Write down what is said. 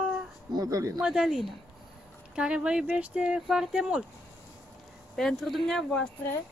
Mădălina. Mădălina, care vă iubește foarte mult. Pentru dumneavoastră.